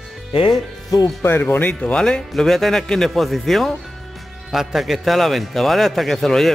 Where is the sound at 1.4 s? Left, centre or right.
Left.